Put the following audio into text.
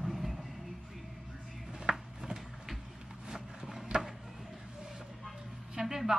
Siyempre,